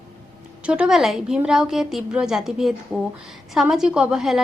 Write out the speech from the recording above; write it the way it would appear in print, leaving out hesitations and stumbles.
ছোটবেলায় ভীমরাওকে তীব্র জাতিভেদ ও সামাজিক অবহেলার